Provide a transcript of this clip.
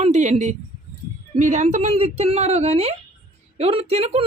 ఉంటాయండి. మీరు ఎంతమంది తిన్నారో కానీ ఎవరిని తినకుండా.